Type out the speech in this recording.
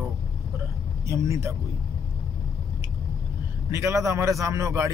यमनी था कोई निकला था हमारे सामने, वो गाड़ी।